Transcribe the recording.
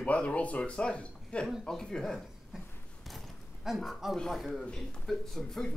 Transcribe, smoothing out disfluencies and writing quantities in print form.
Why they're all so excited. Yeah, I'll give you a hand. And I would like a bit some food.